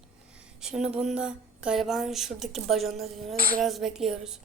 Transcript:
Şimdi bunu da galiba şuradaki baconda diyoruz. Biraz bekliyoruz.